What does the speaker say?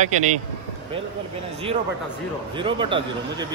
है कि नहीं? बिल्कुल बिना 0/0। 0/0 मुझे भी।